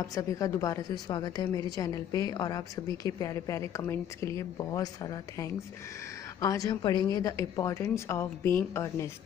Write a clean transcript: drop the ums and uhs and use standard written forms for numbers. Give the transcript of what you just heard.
आप सभी का दोबारा से स्वागत है मेरे चैनल पे और आप सभी के प्यारे प्यारे कमेंट्स के लिए बहुत सारा thanks. आज हम पढ़ेंगे the importance of being earnest.